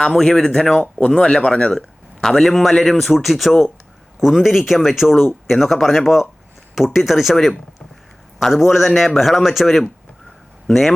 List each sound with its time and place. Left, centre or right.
0.2 s speech: centre
2.2 s speech: centre
8.4 s speech: centre